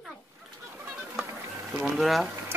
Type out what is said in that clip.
তো বন্ধুরা,